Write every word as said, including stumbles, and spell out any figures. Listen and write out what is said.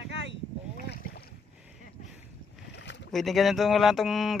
Pwede ganito lang itong.